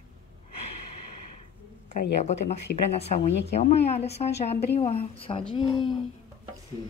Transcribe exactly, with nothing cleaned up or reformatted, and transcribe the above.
Tá aí, eu botei uma fibra nessa unha aqui. Ô, mãe, olha só, já abriu, ó. Só de... Sim.